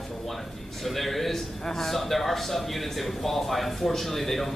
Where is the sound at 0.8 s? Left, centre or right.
Centre.